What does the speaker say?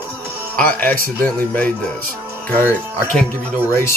I accidentally made this, okay? I can't give you no ratio.